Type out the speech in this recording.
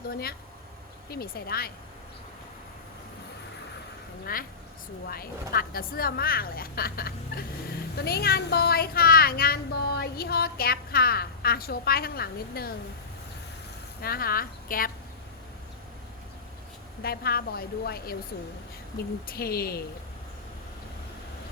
ตัวเนี้ย พี่หมีใส่ได้ เห็นไหมสวยตัดกับเสื้อมากเลย ตัวนี้งาน boy ค่ะ งาน boy ยี่ห้อ GAP ค่ะ อ่ะ โชว์ป้ายข้างหลังนิดนึงนะคะ GAP ได้ผ้า boy ด้วยเอวสูงวินเทจ